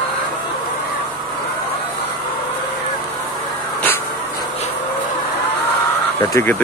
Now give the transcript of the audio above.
Jadi gitu.